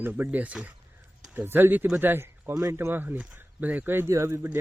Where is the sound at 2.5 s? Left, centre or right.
Right.